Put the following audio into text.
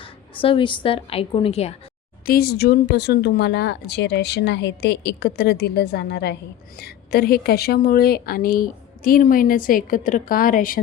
सविस्तर ऐकून घ्या. 30 जूनपासून तुम्हाला जे रॅशन आहे ते एकत्र दिलं जाणार आहे. तर हे कशामुळे आणि 3 महिन्याचं एकत्र का रॅशन?